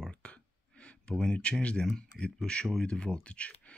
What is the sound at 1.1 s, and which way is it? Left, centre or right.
Speech, centre.